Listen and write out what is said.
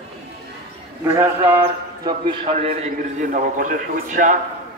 2024 সালের ইংরেজি নববর্ষের শুভেচ্ছা।